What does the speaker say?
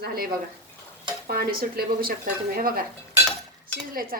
झालंय बघा, पाणी सुटले, बघू शकता तुम्ही. हे बघा, शिजले.